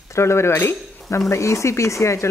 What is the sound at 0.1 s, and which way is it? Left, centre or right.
Speech, left.